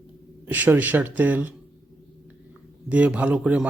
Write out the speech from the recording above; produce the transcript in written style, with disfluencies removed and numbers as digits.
সরিষার তেল দিয়ে ভালো করে।